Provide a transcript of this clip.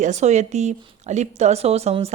असो यती अलिप्त असो.